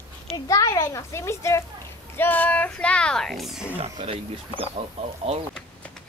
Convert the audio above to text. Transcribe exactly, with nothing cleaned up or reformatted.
They're die right now. So it means they're, they're flowers. Cakap dah English speak all, all, all.